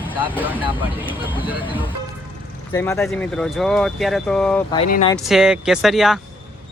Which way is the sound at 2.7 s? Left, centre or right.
Centre.